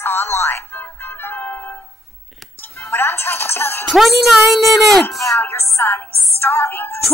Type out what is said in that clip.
Online. What I'm trying to tell you 29 minutes. Now your son is starving.